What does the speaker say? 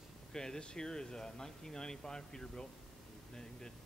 Okay, this here is a 1995 Peterbilt. We've named it.